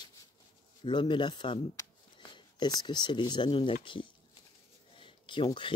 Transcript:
L'homme et la femme. Est-ce que c'est les Anunnaki qui ont créé?